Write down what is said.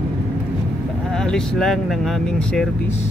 Aalis lang ng aming service.